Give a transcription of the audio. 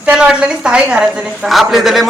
त्याला वाटलं नुसतं हाय घराचं नुसतं. आपले इथं लय.